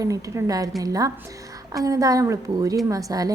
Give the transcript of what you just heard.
എണീറ്റിട്ടുണ്ടായിരുന്നില്ല. അങ്ങനെ ഇതാ നമ്മൾ പൂരി മസാല.